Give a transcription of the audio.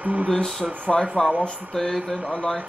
Do this 5 hours today, then I like.